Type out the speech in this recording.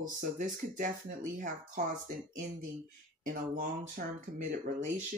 So this could definitely have caused an ending in a long-term committed relationship.